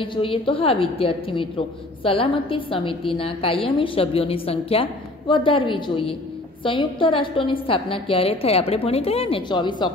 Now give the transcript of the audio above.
જોઈએ? તો હા વિદ્યાર્થી મિત્રો, સલામતી સમિતિના કાયમી સભ્યોની સંખ્યા વધારવી જોઈએ. સંયુક્ત રાષ્ટ્રોની સ્થાપના ક્યારે થઈ? આપણે ભણી ગયા ને, 24.